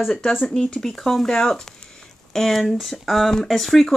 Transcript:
It doesn't need to be combed out and as frequently.